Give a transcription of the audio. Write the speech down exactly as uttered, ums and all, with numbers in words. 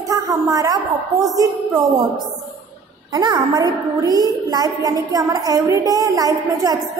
था हमारा opposite proverbs, है ना। हमारी पूरी लाइफ यानी कि हमारा एवरीडे लाइफ में जो।